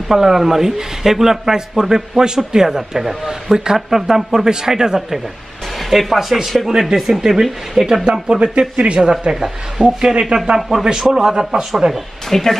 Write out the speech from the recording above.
পাল্লার আলমারি, এগুলার প্রাইস পড়বে 65,000 টাকা। ওই খাটটার দাম পড়বে 60,000 টাকা। এই পাশে সেগুনের ড্রেসিং টেবিল, এটার দাম পড়বে 33,000 টাকা। উকের এটার দাম পড়বে 16,500 টাকা। এটা।